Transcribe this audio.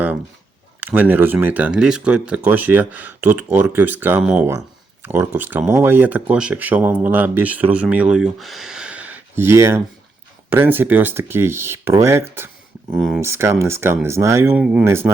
ви не розумієте англійською, також є тут орківська мова. Орковська мова є також, якщо вам вона більш зрозумілою є. В принципі, ось такий проект. Скам, не скам, не знаю. Не знаю.